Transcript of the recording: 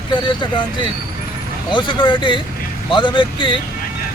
Declare చేసిన కాంచి కౌశిక్ రెడ్డి మదమెక్కి.